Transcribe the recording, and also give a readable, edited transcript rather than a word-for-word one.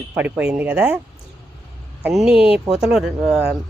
పడిపోయింది కదా. అన్ని పూతలు.